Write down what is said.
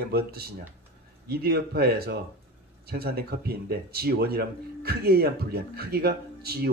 뭔 뜻이냐? 이디오피아에서 생산된 커피인데 G1이라면 크기에 의한 분리한 크기가 G1.